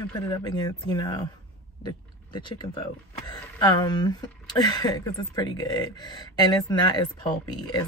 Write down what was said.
Put it up against, you know, the Chickenfolk, because it's pretty good and it's not as pulpy as